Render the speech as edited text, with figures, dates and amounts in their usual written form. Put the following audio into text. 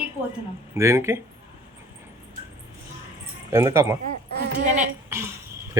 పోతున్నాం. దేనికి? ఎందుకమ్మా? ఉట్టిగానే.